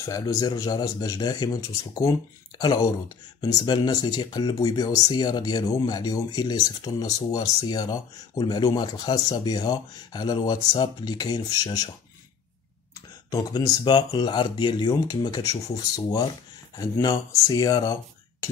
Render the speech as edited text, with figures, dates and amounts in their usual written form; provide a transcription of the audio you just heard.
تفعلوا زر الجرس باش دائما توصلكم العروض. بالنسبة للناس اللي تيقلبوا يبيعوا السيارة ديالهم، ما عليهم الا يصيفطوا لنا صور السيارة والمعلومات الخاصة بها على الواتساب اللي كاين في الشاشة. Donc بالنسبة للعرض ديال اليوم، كما كتشوفوا في الصور، عندنا سيارة.